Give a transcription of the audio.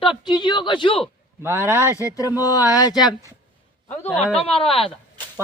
ટપચી ગયો કશું? મારા ક્ષેત્રમાં આવ્યા છે. હવે તો ઓટો મારવા આવ્યા હતા.